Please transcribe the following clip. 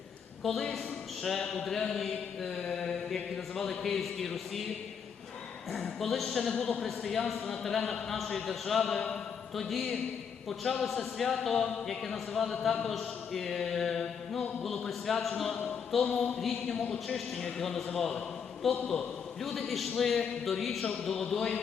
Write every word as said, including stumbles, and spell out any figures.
Колись ще у древній, е, як і називали Київській Русі, коли ще не було християнства на теренах нашої держави, тоді почалося свято, яке називали також, е, ну, було присвячено тому літньому очищенню, як його називали. Тобто люди йшли до річок, до водойм.